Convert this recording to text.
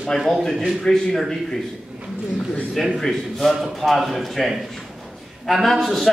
My voltage increasing or decreasing? It's increasing, so that's a positive change. And that's the